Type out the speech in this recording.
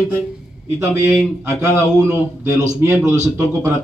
Y también a cada uno de los miembros del sector cooperativo.